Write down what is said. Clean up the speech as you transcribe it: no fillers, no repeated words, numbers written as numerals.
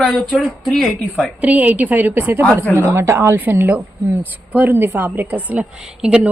Price వచ్చేది 385. ₹385 అయితే పడుతుంది అనమాట. ఆల్ఫెన్ లో సూపర్ ఉంది ఫ్యాబ్రిక్ అసలు. ఇంకా.